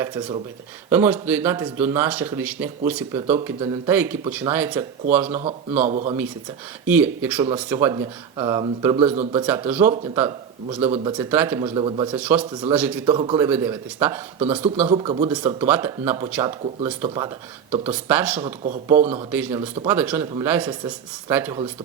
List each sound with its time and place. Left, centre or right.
0.9 s speech: centre
5.9 s speech: centre
6.8 s speech: centre
9.4 s a man's voice: centre
13.1 s speech: centre
15.4 s speech: centre
18.4 s speech: centre
19.3 s speech: centre